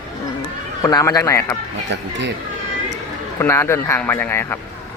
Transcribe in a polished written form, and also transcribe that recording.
คุณน้ามาจากไหนครับ มาจากกรุงเทพ คุณน้าเดินทางมายังไงครับ